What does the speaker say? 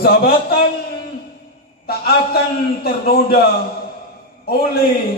Persahabatan tak akan ternoda oleh.